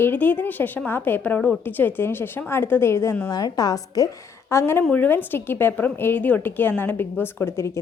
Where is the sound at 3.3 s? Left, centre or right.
Left.